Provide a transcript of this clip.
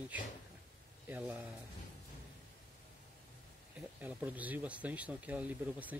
Ela produziu bastante, então aqui ela liberou bastante.